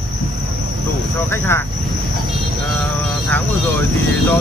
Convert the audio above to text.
Đủ cho khách hàng. Tháng vừa rồi thì do.